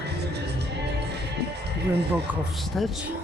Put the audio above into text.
Głęboko wstecz.